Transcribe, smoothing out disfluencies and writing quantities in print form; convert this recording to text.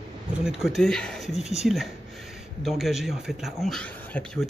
Quand on est de côté, c'est difficile d'engager en fait la hanche, la pivoter.